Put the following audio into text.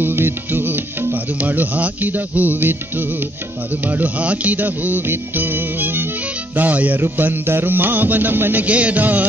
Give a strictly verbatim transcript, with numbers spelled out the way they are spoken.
ಹೂವಿತ್ತು, ಪದುಮಳು ಹಾಕಿದ ಹೂವಿತ್ತು, ಪದುಮಳು ಹಾಕಿದ ಹೂವಿತ್ತು. ರಾಯರು ಬಂದರು ಮಾವನ ಮನೆಗೆ.